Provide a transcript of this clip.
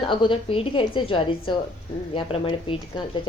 अगोदर पीठ घ्यायचं ज्वारीचं, याप्रमाणे पीठ घाल त्याच्या.